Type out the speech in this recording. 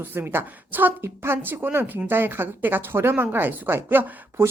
좋습니다. 첫 입판 치고는 굉장히 가격대가 저렴한 걸 알 수가 있고요.